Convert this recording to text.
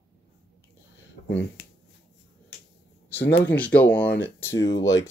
So now we can just go on to, like,